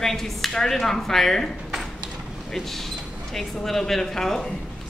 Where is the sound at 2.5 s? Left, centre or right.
Centre.